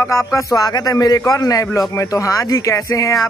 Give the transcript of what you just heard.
आपका स्वागत है मेरे एक और नए ब्लॉग में। तो हाँ जी, कैसे हैं आप?